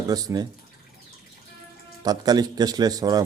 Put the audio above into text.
ગ્રસ્તને તાત્કાલિક કેશલેસ.